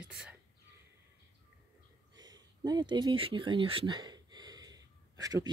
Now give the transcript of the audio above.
На этой вишне, конечно, чтоб